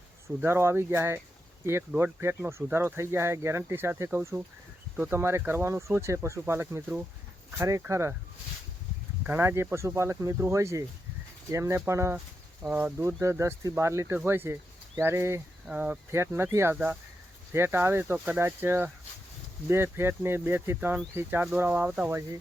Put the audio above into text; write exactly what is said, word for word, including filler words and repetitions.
સુધારો આવી ગયા છે, એક દોઢ ફેટનો સુધારો થઈ ગયા છે, ગેરંટી સાથે કહું છું. તો તમારે કરવાનું શું છે પશુપાલક મિત્રો? ખરેખર ઘણા જે પશુપાલક મિત્રો હોય છે એમને પણ દૂધ દસથી બાર લીટર હોય છે ત્યારે ફેટ નથી આવતા. ફેટ આવે તો કદાચ બે ફેટને બેથી ત્રણથી ચાર દોરાવા આવતા હોય છે.